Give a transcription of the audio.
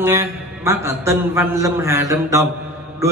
Nga, bác ở Tân Văn, Lâm Hà, Lâm Đồng.